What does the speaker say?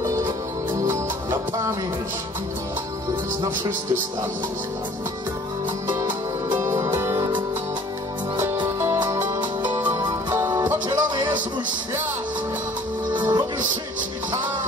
Na pamięć zna wszystkie stany. Podzielony jest mój świat, mogę żyć i tam.